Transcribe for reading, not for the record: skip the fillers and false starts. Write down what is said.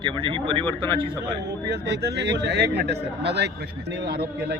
म्हणजे ही परिवर्तनाची सभा आहे. एक मिनिट सर, माझा एक प्रश्न आहे. त्यांनी आरोप केला.